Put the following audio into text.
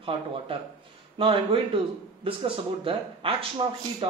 hot water. Now I am going to discuss about the action of heat.